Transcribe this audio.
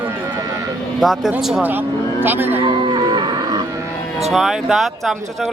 দাঁতের 6 দাঁত, চামচোচাগুলো।